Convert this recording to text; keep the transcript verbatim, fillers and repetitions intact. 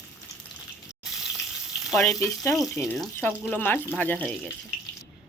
পরের পিসটা উঠিয়ে নিলাম। সবগুলো মাছ ভাজা হয়ে গেছে।